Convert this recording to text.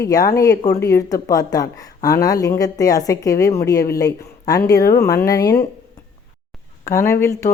யானையை கொண்டு இழுத்து பார்த்தான். ஆனால் லிங்கத்தை அசைக்கவே முடியவில்லை. அன்றிரவு மன்னனின் கனவில்.